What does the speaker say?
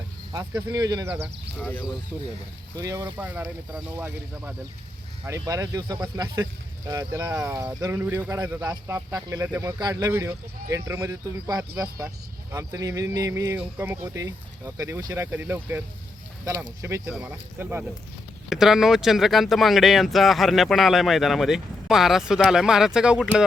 आज कसं नियोजन आहे दादा? सूर्यावर. सूर्यावर पाळणार आहे मित्रांनो वाघेरीचा बादल. आणि बऱ्याच दिवसापासून असं त्याला धरून व्हिडिओ काढायचा होता, आज स्टाफ टाकलेला आहे, त्यामुळे काढला व्हिडिओ. एंटरमध्ये तुम्ही पाहतच असता, आमचं नेहमी नेहमी हुकामुक होते, कधी उशिरा कधी लवकर. चला मग, शुभेच्छा तुम्हाला. चल बादल. मित्रांनो, चंद्रकांत मांगडे यांचा हरण्या पण आलाय मैदानामध्ये. महाराज सुद्धा आलाय. महाराजचं गाव कुठलं?